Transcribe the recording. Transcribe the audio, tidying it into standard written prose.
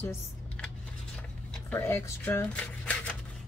Just for extra.